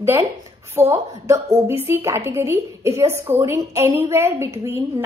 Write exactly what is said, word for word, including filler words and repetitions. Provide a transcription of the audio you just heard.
Then for the O B C category, if you're scoring anywhere between